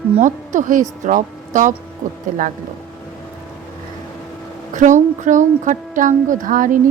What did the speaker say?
মত্ত হয়ে স্তব তপ করতে লাগল। ক্রৌং ক্রৌং খট্টাঙ্গ ধারিণী।